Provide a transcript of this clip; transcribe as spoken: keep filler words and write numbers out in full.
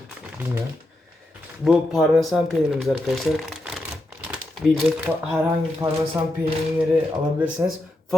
Bilmiyorum. Bu parmesan peynirimiz arkadaşlar. Bildiğiniz herhangi bir parmesan peynirleri alabilirsiniz.